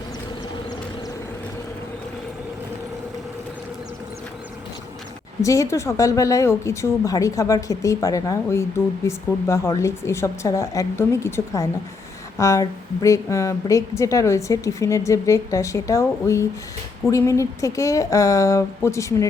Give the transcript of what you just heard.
যেহেতু সকালবেলায় ও কিছু ভারী খাবার খেতেই পারে না, ওই দুধ বিস্কুট বা হরলিক্স এসব ছাড়া একদমই কিছু খায় না। আর ব্রেক যেটা রয়েছে, টিফিনের যে ব্রেকটা, সেটাও ওই 20 মিনিট থেকে 25 মিনিট।